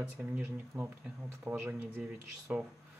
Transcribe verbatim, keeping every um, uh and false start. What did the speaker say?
Нижней кнопки, вот в положении девять часов.